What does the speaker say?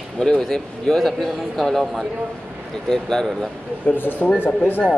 Como le digo, yo de Saprissa nunca he hablado mal, que quede claro, ¿verdad? Pero se estuvo en Saprissa.